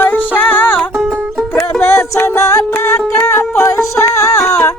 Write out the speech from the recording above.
পয়সা, প্রেমে না টাকা পয়সা।